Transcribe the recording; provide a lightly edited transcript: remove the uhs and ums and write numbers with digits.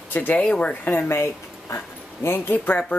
Today we're going to make Yankee Prepper.